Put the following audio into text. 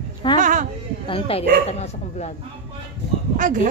Ha? Tantay, di ba tanaw sa akong vlog. Ay,